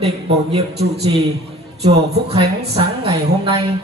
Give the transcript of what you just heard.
Định bổ nhiệm trụ trì chùa Phúc Khánh sáng ngày hôm nay.